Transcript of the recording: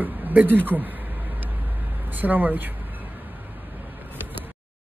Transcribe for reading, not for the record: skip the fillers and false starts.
بدلكم. السلام عليكم.